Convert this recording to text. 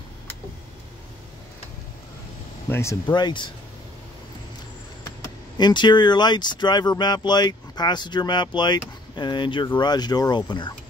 Nice and bright. Interior lights, driver map light, passenger map light, and your garage door opener.